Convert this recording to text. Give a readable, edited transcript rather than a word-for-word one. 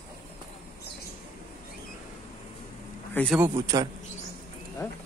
Ahí se pot pujar. Eh?